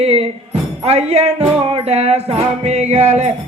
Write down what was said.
ஐயனோட சாமிகளை.